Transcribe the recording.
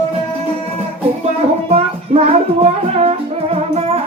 கும்பா கும்பா நாடுவானா.